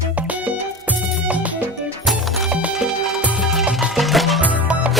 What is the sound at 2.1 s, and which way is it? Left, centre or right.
Music, centre.